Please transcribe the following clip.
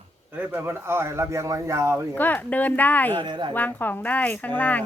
ตอนนี้เป็นมันเอาไอ้ระเบียงมันยาวนี่ไง ก็เดินได้ เดินได้ วางของได้ข้างล่าง